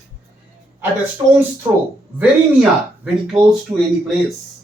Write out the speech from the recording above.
At a stone's throw, very near, very close to any place.